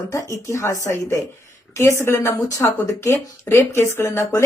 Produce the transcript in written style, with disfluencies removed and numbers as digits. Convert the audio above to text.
ಇತಿಹಾಸ ಇದೆ. ಕೇಸ್ಗಳನ್ನ ಮುಚ್ಚಾಕೋದಕ್ಕೆ, ರೇಪ್ ಕೇಸ್ಗಳನ್ನ, ಕೊಲೆ.